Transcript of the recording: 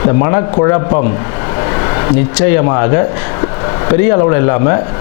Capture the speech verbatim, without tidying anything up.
இந்த மனக்குழப்பம் நிச்சயமாக பெரிய அளவில் இல்லாமல்.